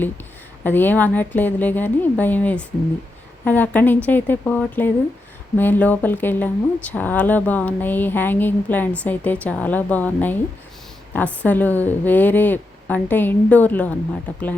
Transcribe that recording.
అది ఏం అనట్లేదులే కానీ భయం వేసింది. అది అక్కడి నుంచి అయితే పోవట్లేదు. మేము లోపలికి వెళ్ళాము. చాలా బాగున్నాయి హ్యాంగింగ్ ప్లాంట్స్ అయితే చాలా బాగున్నాయి. అస్సలు వేరే అంటే ఇండోర్లో అనమాట.